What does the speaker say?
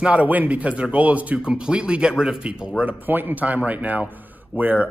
Not a win because their goal is to completely get rid of people. We're at a point in time right now where